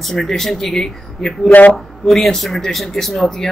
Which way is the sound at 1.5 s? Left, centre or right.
Left.